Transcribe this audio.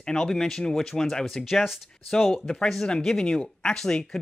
And I'll be mentioning which ones I would suggest. So the prices that I'm giving you actually could